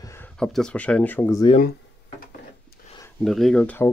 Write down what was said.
Habt ihr es wahrscheinlich schon gesehen. In der Regel taugt